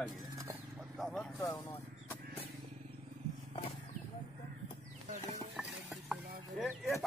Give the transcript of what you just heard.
اے۔